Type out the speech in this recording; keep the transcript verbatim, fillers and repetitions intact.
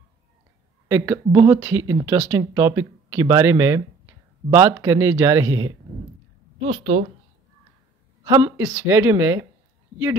एक बहुत ही interesting topic के बारे में बात करने जा रहे हैं। दोस्तों, हम इस वीडियो में ये।